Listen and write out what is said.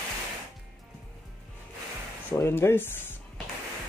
So ayun guys.